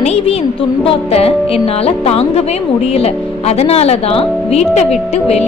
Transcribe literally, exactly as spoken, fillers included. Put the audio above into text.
மனைவியின் துன்பத்தை என்னால தாங்கவே முடியல, அதனாலதான் வீட்டை விட்டு வெளி.